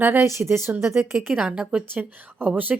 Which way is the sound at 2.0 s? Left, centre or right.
Right.